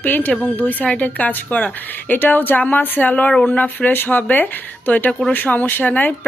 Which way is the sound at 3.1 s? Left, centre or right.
Left.